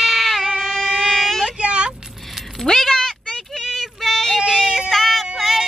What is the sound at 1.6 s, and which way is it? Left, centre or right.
Vehicle, right.